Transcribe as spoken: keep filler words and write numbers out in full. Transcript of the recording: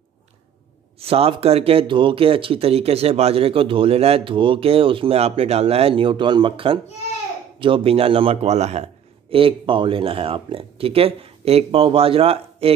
साफ़ करके धो के अच्छी तरीके से बाजरे को धो लेना है। धो के उसमें आपने डालना है न्यूटन मक्खन जो बिना नमक वाला है, एक पाव लेना है आपने, ठीक है। एक पाव बाजरा, एक।